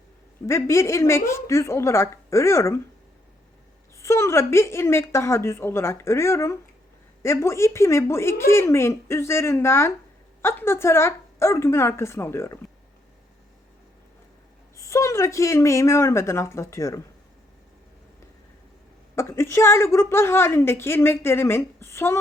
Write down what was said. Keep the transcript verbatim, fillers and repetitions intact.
Ve bir ilmek düz olarak örüyorum. Sonra bir ilmek daha düz olarak örüyorum. Ve bu ipimi bu iki ilmeğin üzerinden atlatarak örgümün arkasına alıyorum. Sonraki ilmeğimi örmeden atlatıyorum. Bakın, üçerli gruplar halindeki ilmeklerimin sonu.